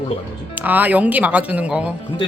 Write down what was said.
올라가는 거지. 아, 연기 막아주는 거. 근데.